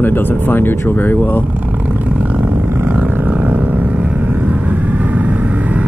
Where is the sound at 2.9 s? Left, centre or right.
Right.